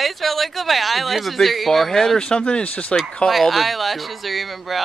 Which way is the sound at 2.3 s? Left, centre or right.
Left.